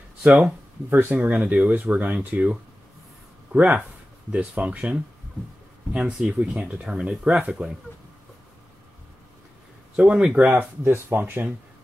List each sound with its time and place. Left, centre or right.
0.8 s speech: right
1.1 s speech: right
9.9 s speech: centre
10.5 s speech: right